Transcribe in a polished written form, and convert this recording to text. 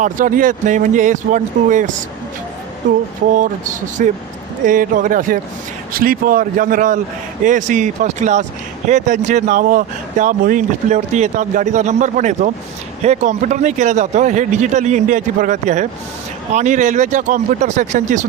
अडचण येत नाही. म्हणजे S1 2 S2 4 6 8 वगैरे असे sleeper, general, AC, first class हे त्यांचे नावं त्या मुव्हिंग डिस्प्लेवरती येतात. गाडीचा नंबर पण येतो. हे कॉम्प्युटरने केलं जातं. हे डिजिटल इंडियाची प्रगती आहे आणि रेल्वेच्या कॉम्प्युटर सेक्शनची.